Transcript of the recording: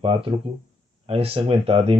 Pátroclo, a ensanguentada em